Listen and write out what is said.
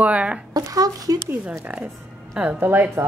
Look how cute these are, guys. Oh, the light's off.